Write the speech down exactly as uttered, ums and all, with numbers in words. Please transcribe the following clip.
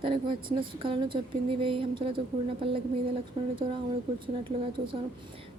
తనకు వచ్చిన కలను చెప్పింది. వేయి హంసలతో కూడిన పల్లకీ మీద లక్ష్మణుడితో రాముడు కూర్చున్నట్లుగా చూశాను.